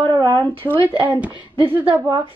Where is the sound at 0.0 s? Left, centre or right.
Right.